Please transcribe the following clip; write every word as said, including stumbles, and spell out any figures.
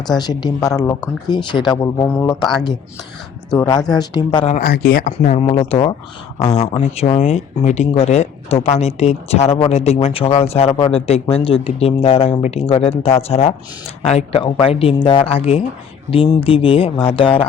রাজহাঁসের ডিম পাড়ার লক্ষণ কি সেটা বলবো মূলত আগে। তো রাজহাঁস ডিম পাড়ার আগে আপনার মূলত অনেক সময় মিটিং করে, তো পানিতে ছাড়ার পরে দেখবেন, সকাল ছাড়ার পরে দেখবেন যদি ডিম দেওয়ার আগে মিটিং করেন। তাছাড়া আরেকটা উপায়, ডিম দেওয়ার আগে ডিম দিবে বা দেওয়ার।